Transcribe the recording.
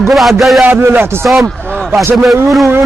الجمعة الجاية قبل الاعتصام، وعشان ما يقولوا.